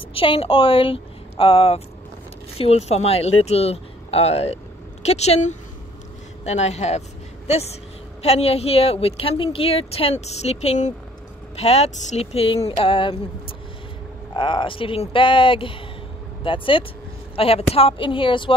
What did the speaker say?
Chain oil, fuel for my little kitchen. Then I have this pannier here with camping gear, tent, sleeping pad, sleeping bag. That's it. I have a tarp in here as well.